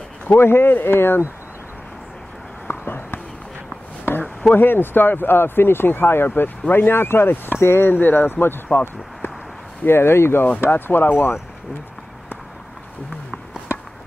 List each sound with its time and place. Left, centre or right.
0.4 s speech: left
2.7 s a sound: left
4.5 s speech: left
9.8 s speech: left
10.6 s speech: left